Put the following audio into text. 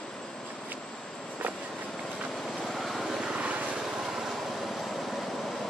(no speech)